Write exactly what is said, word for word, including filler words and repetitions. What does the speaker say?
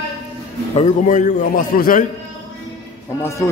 T'as vu comment il ramasse l'oseille? Ramasse.